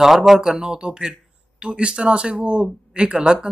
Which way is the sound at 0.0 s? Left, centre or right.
Centre.